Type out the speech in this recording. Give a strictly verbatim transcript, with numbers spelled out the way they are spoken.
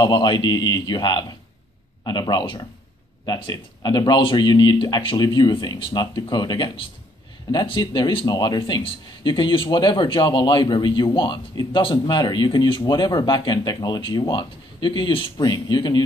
I D E you have and a browser. That's it. And the browser you need to actually view things, not to code against. And that's it. There is no other things. You can use whatever Java library you want. It doesn't matter. You can use whatever backend technology you want. You can use Spring. You can use